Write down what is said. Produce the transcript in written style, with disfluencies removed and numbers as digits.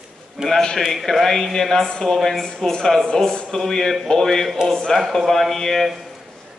V našej krajine na Slovensku sa zostruje boj o zachovanie.